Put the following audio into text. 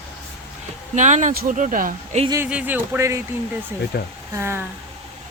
না না, ছোটটা, এই যে এই যে এই যে ওপরের এই তিনটে সেট। এটা? হ্যাঁ।